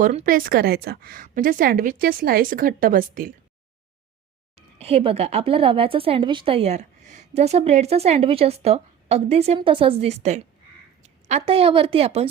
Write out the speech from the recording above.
वरून प्रेस करायचा, म्हणजे सँडविचचे स्लाइस घट्ट बसतील. हे बघा, आपलं रव्याचं सँडविच तयार. जसं ब्रेडचं सँडविच असतं, अगदी सेम तसंच दिसतंय. आता यावरती आपण